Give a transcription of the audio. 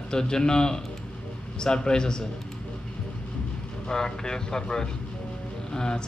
তোর জন্য সারপ্রাইজ আছে। কি সারপ্রাইজ?